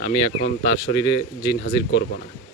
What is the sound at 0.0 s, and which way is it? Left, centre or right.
Speech, left.